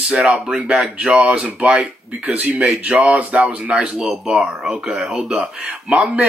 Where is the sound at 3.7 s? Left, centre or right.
Centre.